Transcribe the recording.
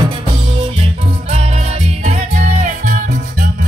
Que fluye para la vida eterna.